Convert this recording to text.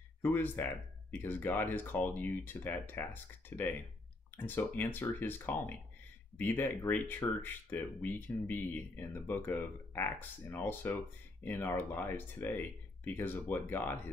Who is that? Because God has called you to that task today. And so answer his calling. Be that great church that we can be in the book of Acts and also in our lives today because of what God has